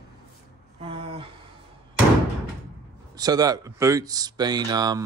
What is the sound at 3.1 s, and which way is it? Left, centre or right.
A man's voice, centre.